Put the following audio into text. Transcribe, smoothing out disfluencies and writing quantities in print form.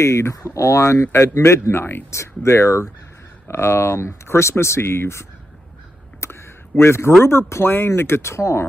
On at midnight there, Christmas Eve, with Gruber playing the guitar.